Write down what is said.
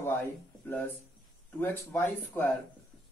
Y plus 2xy square.